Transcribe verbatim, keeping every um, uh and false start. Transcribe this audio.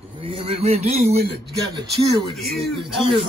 Me, me and Dean went and got in the cheer with the, the cheers.